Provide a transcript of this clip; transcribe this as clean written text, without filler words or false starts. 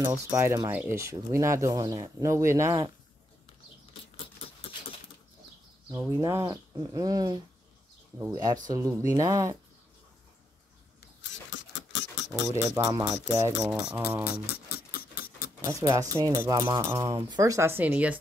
No spider mite issue. We're not doing that. No, we're not. No, we not. Mm-mm. No, we absolutely not. Over there by my daggone, that's where I seen it, by my, first I seen it yesterday.